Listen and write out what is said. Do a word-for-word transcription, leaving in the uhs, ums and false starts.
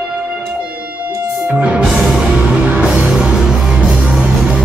(no speech)